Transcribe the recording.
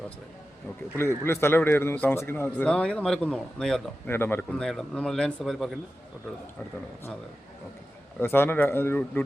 Okay. പുള്ളി സ്ഥലം എവിടെയായിരുന്നു താമസിക്കുന്നത്? താമസിക്കുന്നത് മരക്കുന്നമാണ്, നെയ്യാർ ഡാം. നേടാ മരക്കുന്നു. നെയ്യാർ ഡാം, നമ്മൾ ലയൺസ് സഫാരി പാർക്കിന് തൊട്ടടുത്താണ്. അടുത്താണ്. അതെ. ഓക്കെ. സാധാരണ ഡ്യൂട്ടി.